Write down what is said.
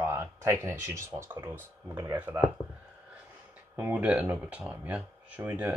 Right, I'm taking it she just wants cuddles. We're going to go for that. And we'll do it another time, yeah? Shall we do it?